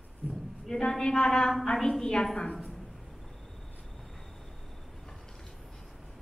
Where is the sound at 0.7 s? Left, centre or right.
Centre.